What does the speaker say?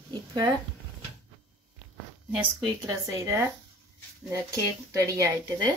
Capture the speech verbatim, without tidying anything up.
இப்போ நெஸ்குயிக்கில் செய்கிற இந்த கேக் ரெடி ஆயிட்டுது.